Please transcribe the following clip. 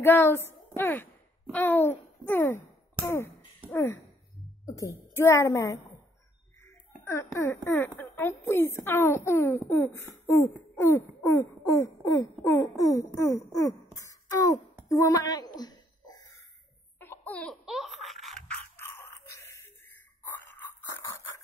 Goes. Oh, Okay, do it automatically. Oh, please. Oh, Oh, you want my...